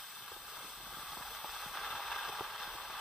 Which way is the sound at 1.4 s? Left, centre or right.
Centre.